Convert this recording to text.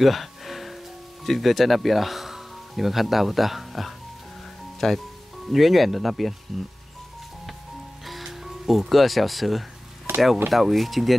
哥，金哥在那边啊，你们看到不到啊？在远远的那边，5个小时钓不到鱼，今天。